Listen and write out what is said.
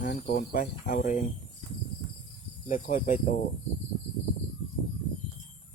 หารก่อนไป เอาแรง แล้วค่อยไปต่อ